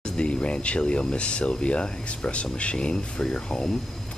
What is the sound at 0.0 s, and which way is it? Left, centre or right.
Speech, left.